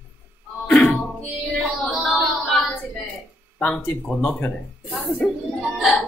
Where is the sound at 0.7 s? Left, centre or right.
Centre.